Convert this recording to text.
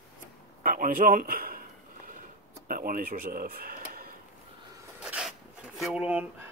That one is on. That one is reserve. Fuel on.